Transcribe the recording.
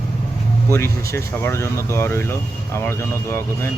পরিশেষে সবার জন্য দোয়া রইল, আমার জন্য দোয়া করবেন।